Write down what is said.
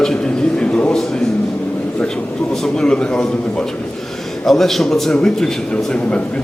Бачать і діти, і дорослі, так що тут особливо негараздів не бачимо. Але щоб це виключити, оцей момент, він